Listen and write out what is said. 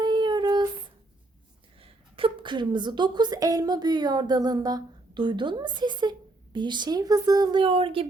Sayıyoruz. Kıpkırmızı 9 elma büyüyor dalında. Duydun mu sesi? Bir şey vızıldıyor gibi.